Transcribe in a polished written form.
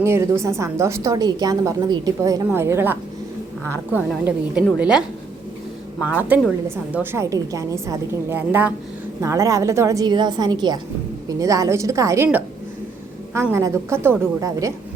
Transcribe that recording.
ഒരു ദിവസം സന്തോഷത്തോടെ ഇരിക്കാമെന്ന് പറഞ്ഞ് വീട്ടിൽ പോയാലും മുയലുകളാണ്. ആർക്കും അവനവന്റെ വീട്ടിന്റെ ഉള്ളിൽ മാളത്തിന്റെ ഉള്ളിൽ സന്തോഷമായിട്ടിരിക്കാനേ സാധിക്കുന്നില്ല. എന്താ, നാളെ രാവിലത്തോടെ ജീവിതം അവസാനിക്കുക, പിന്നെ ഇത് ആലോചിച്ചിട്ട് കാര്യമുണ്ടോ? അങ്ങനെ ദുഃഖത്തോടുകൂടെ അവർ.